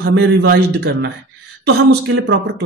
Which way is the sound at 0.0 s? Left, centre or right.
Right.